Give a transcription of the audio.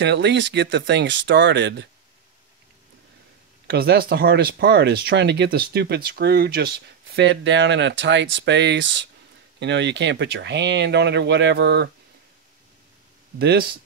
Can at least get the thing started, because that's the hardest part, is trying to get the stupid screw just fed down in a tight space. You know, you can't put your hand on it or whatever. This